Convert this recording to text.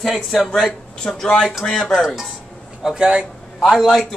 Take some dried cranberries, okay? I like the